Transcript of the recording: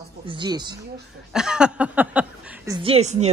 Здесь. Здесь нет.